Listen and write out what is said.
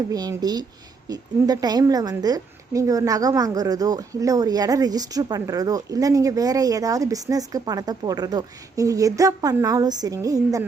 வேண்டி இந்த டைமில் வந்து நீங்கள் ஒரு நகை வாங்குறதோ, இல்லை ஒரு இடம் ரிஜிஸ்டர் பண்ணுறதோ, இல்லை நீங்கள் வேறு ஏதாவது பிஸ்னஸ்க்கு பணத்தை போடுறதோ, நீங்கள் எதை பண்ணாலும் சரிங்க, இந்த.